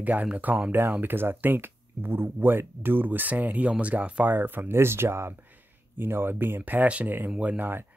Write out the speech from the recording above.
Got him to calm down, because I think what dude was saying, he almost got fired from this job, you know, at being passionate and whatnot.